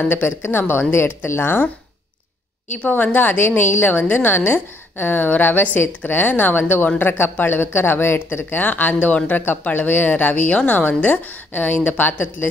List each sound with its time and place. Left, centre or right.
0.1 s speech: left
2.7 s a woman's voice: left